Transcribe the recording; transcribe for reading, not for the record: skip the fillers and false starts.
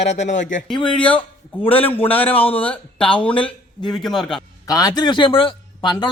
തന്നെ നോക്കിയേ. ഈ വീഡിയോ കൂടുതലും ഗുണകരമാവുന്നത് ടൗണിൽ ജീവിക്കുന്നവർക്കാണ്. കാറ്റിൽ കൃഷി ചെയ്യുമ്പോൾ പണ്ടുള്ള